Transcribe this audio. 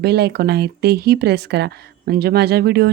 Bell icon आहे तेही press करा, म्हणजे माझ्या व्हिडिओ.